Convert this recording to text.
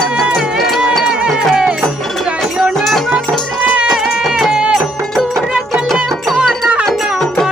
যাইও না গো দূরে, দূরে গেলে পরাণ।